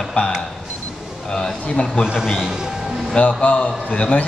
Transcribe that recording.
ป่า ที่มันควรจะมี แล้วก็เสือไม่ใช่